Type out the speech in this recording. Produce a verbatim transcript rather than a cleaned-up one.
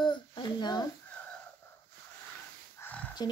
Allow.